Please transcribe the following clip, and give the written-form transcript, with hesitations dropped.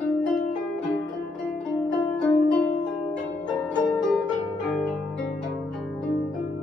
(no speech)